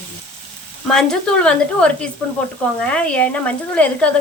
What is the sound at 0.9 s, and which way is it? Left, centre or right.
Speech, centre.